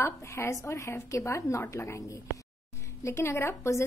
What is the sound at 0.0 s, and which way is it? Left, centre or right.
Speech, left.